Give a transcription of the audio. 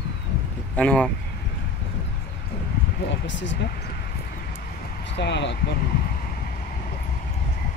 أنا واحد. اقف بس اثبت، اشتغل على اكبرهم.